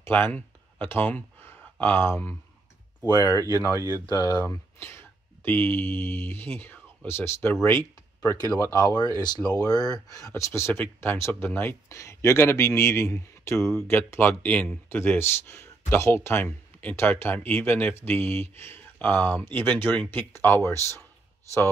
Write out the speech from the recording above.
plan at home, where, you know, the what's this, the rate per kilowatt hour is lower at specific times of the night, you're going to be needing to get plugged in to this the whole time, entire time, even if the even during peak hours. So.